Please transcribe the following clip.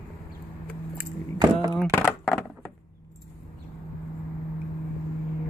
There you go.